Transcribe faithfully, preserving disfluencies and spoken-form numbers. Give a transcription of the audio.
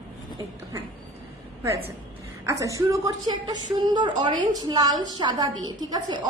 এই তো, হ্যাঁ, হয়েছে। আচ্ছা, শুরু করছি একটা সুন্দর অরেঞ্জ, লাল, সাদা দিয়ে, ঠিক আছে?